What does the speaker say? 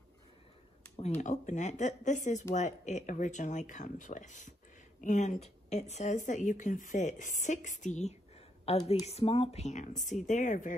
When you open it, this is what it originally comes with. And it says that you can fit 60 of these small pans. See, they are very